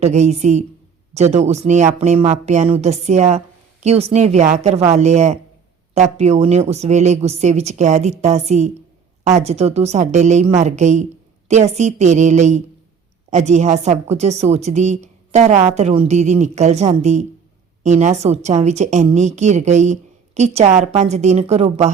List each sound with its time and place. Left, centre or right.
0.0 s a woman's voice: right